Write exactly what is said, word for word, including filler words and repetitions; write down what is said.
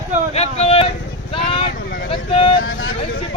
एकावन्न, साठ, सत्तर, ऐंशी.